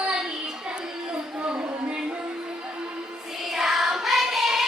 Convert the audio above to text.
ആയിട്ടെന്നു തോന്നണം. ശ്രീരാമനെ.